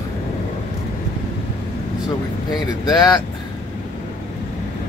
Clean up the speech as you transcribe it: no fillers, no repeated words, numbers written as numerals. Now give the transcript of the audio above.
So we've painted that.